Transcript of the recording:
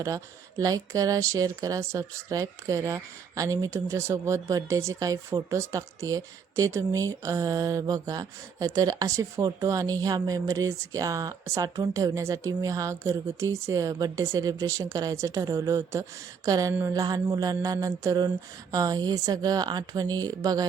Like करा, share करा, subscribe करा. आणि मी तुमच्यासोबत बड्डेचे काही फोटोज टाकते आहे, ते तुम्ही बघा. तर असे फोटो आणि ह्या मेमरीज साठवून ठेवण्यासाठी मी हा घरगुती बड्डे सेलिब्रेशन करायचं ठरवलं होतं, कारण लहान मुलांना नंतरून हे सगळं आठवणी बघायला.